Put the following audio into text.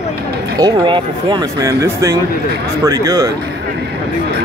Overall performance, man, this thing is pretty good.